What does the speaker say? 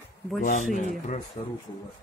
Большие. Главное, просто руку вот.